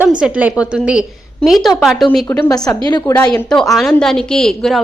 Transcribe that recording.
Settle అయిపోతుంది. మీతో పాటు మీ కుటుంబ సభ్యులు కూడా ఎంతో ఆనందానికి గురవుతారు.